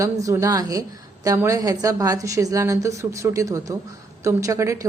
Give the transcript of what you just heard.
जुना आहे, त्यामुळे ह्याचा भात शिजल्यानंतर सुटसुटीत होतो. तुमच्याकडे.